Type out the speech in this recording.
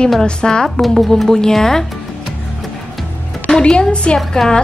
Meresap bumbu-bumbunya. Kemudian siapkan